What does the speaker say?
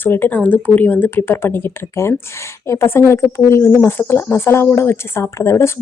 சொல்லிட்டு நான் வந்து பூரி வந்து ப்ரிப்பேர் பண்ணிக்கிட்டு இருக்கேன். என் பசங்களுக்கு பூரி வந்து மசாலாவோடு வச்சு சாப்பிட்றத விட.